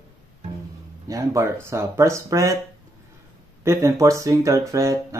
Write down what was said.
Yan, bar sa first fret, fifth and fourth string, third fret.